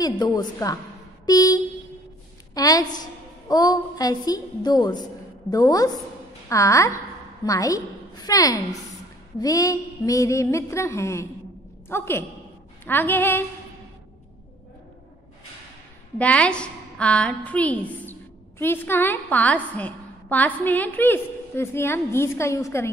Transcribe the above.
Those का, THOSE, those. Those are my friends, वे मेरे मित्र हैं। ओके, आगे है dash are trees. Trees कहाँ है? पास है, पास में है ट्रीज, तो इसलिए हम दीज का यूज करेंगे।